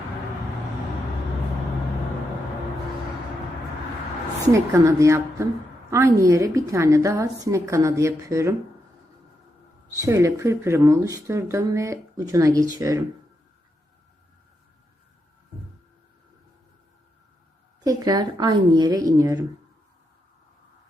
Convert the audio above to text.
Sinek kanadı yaptım. Aynı yere bir tane daha sinek kanadı yapıyorum. Şöyle pırpırımı oluşturdum ve ucuna geçiyorum. Tekrar aynı yere iniyorum.